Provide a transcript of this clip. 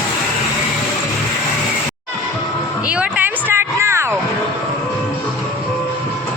Your time start now.